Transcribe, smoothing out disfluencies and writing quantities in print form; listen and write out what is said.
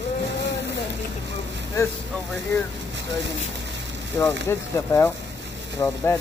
And I need to move this over here so I can get all the good stuff out, put all the bad.